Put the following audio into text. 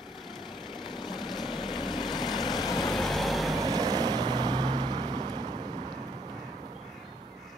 (no speech)